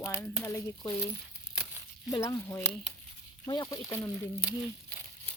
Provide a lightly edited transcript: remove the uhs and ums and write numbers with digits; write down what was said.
Kuan, nalagi ko'y balanghoy. May ako itanom dinhi.